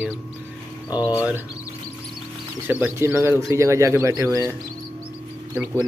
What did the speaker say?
और ये सब बच्चे मगर उसी जगह जाके बैठे हुए हैं एकदम कोने।